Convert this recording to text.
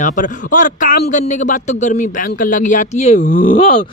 यहाँ पर। और काम करने के बाद तो गर्मी भयंकर लग जाती है।